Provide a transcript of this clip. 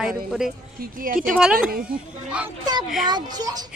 মায়ের উপরে। কিট্টু ভালো না?